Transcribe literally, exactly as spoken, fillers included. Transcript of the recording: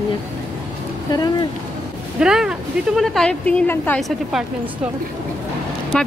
Tara na. Dra, dito muna tayo. Tingin lang tayo sa department store.